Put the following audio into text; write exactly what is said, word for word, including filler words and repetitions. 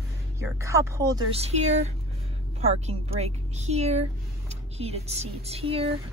Your cup holders here, parking brake here, heated seats here.